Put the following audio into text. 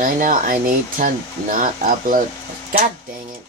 I know I need to not upload. God dang it.